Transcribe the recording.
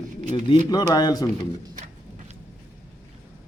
దీంట్లో రాయాల్సి ఉంటుంది.